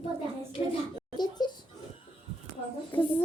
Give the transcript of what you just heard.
Getir. Kızım.